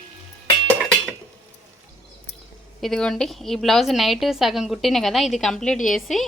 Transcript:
ఇదిగోండి, ఈ blouse night సగం కుట్టిన కదా, ఇది కంప్లీట్ చేసి.